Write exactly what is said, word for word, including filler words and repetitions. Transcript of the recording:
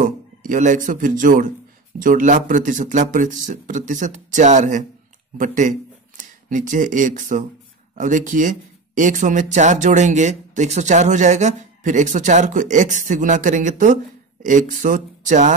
ये वाला एक सौ, फिर जोड़ जोड़ लाभ प्रतिशत, लाभ प्रतिशत चार है बटे नीचे एक सौ। अब देखिए एक सौ में चार जोड़ेंगे तो एक सौ चार हो जाएगा, फिर एक सौ चार को x से गुना करेंगे तो एक सौ चार।